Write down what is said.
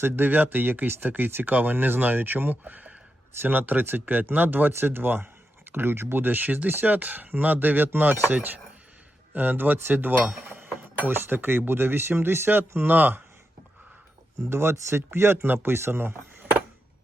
29 якийсь такий цікавий, не знаю чому. Ціна 35. На 22 ключ буде 60, на 19 22 ось такий буде 80, на 25 написано.